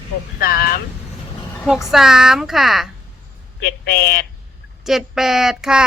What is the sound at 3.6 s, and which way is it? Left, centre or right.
Speech, left.